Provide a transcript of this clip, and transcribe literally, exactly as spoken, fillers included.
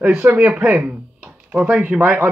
They sent me a pen. Well, thank you, mate. I